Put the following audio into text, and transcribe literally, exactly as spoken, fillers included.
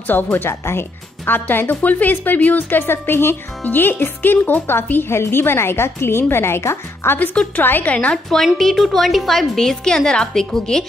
Absorb हो जाता है। आप चाहें तो फुल फेस पर भी यूज कर सकते हैं। ये स्किन को काफी हेल्दी बनाएगा, क्लीन बनाएगा। आप इसको ट्राई करना, twenty two twenty five days के अंदर आप देखोगे।